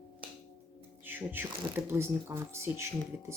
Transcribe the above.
Що очікувати близнюкам в січні?